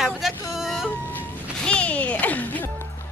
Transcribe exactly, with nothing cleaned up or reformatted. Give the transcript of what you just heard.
가보자구. 예.